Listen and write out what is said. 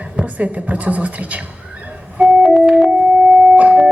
Просити про цю зустріч.